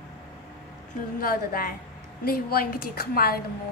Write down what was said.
នៅដដែលនេះវិញគឺជាខ្មៅត្មង។